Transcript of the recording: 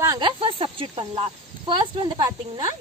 வாங்க first substitute பண்ணலாம். First வந்து பாத்தீங்கன்னா